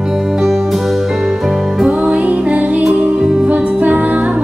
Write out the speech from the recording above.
בואי נריב עוד פעם.